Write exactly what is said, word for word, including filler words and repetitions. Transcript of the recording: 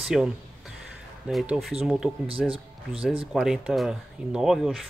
Esse ano, né? Então eu fiz um motor com duzentos e quarenta e nove, eu acho.